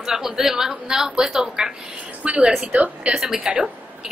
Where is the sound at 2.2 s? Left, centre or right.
Right.